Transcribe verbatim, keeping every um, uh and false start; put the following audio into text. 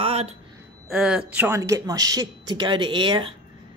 Hard, uh, trying to get my shit to go to air.